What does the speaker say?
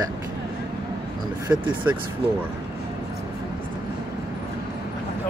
On the 56th floor.